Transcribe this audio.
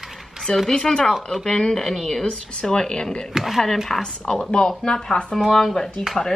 So these ones are all opened and used, so I am gonna go ahead and pass all, well, not pass them along, but declutter